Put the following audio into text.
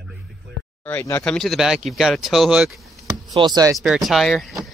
Alright, now coming to the back, you've got a tow hook, full-size spare tire.